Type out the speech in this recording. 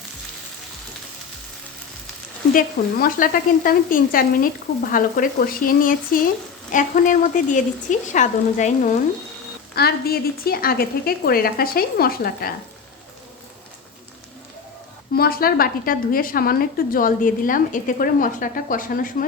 দেখুন, মশলাটা কিন্তু আমি 3-4 মিনিট খুব ভালো করে কষিয়ে নিয়েছি। এখন এর মধ্যে দিয়ে দিচ্ছি স্বাদ অনুযায়ী নুন, আর দিয়ে দিচ্ছি আগে থেকে করে রাখা সেই মশলাটা। মশলার বাটিটা ধুয়ে সামান্য একটু জল দিয়ে দিলাম, এতে করে মশলাটা কষানোর সময়